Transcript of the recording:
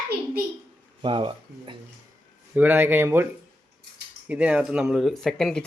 വാ വാ. ഇവിടെ ആയി കഴിയുമ്പോൾ ഇതിനകത്ത് നമ്മളൊരു സെക്കൻഡ് കിച്ചൺ.